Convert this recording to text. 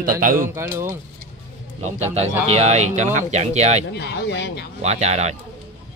Từ từ. Lộn từ từ thôi chị ơi, cho nó hấp dẫn chị ơi. Quá trời rồi.